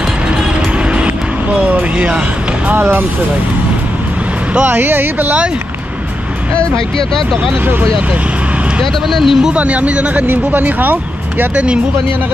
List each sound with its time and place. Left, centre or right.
1.6 s a sound: right
2.7 s speech: right
4.6 s speech: right
6.5 s speech: left
9.1 s speech: centre
9.5 s speech: right
10.2 s speech: right
11.5 s speech: right